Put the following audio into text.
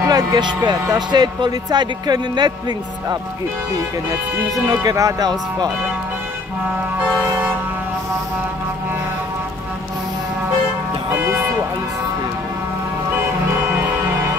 Komplett gesperrt. Da steht Polizei, die können nicht links abbiegen jetzt. Die müssen nur geradeaus fahren. Ja, musst du alles filmen.